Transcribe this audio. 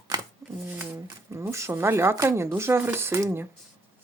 Ну що, налякані, дуже агресивні.